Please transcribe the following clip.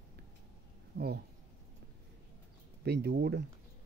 Ó, bem dura.